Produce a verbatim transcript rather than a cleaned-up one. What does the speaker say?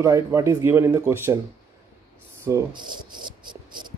Write what is given in the question. So.